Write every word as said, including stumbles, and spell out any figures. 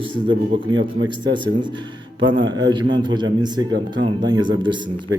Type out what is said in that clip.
Siz de bu bakımı yaptırmak isterseniz bana Ercüment Hocam Instagram kanalından yazabilirsiniz.